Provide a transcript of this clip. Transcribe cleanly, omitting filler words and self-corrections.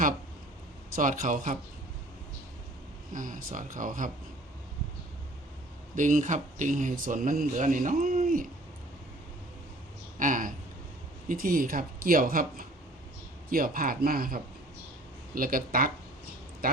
ครับ สอดเขาครับ สอดเขาครับ ดึงครับ ดึงให้ส่วนมันเหลือน้อยๆวิธีครับ เกี่ยวครับ เกี่ยวพาดมาครับ แล้วก็ตัก